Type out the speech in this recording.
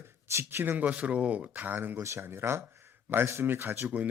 지키는 것으로 다하는 것이 아니라 말씀이 가지고 있는